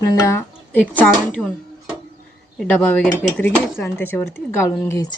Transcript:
आपल्याला एक चाळण ठेवून डबा वगैरे काहीतरी घ्यायचा आणि त्याच्यावरती गाळून घ्यायचं.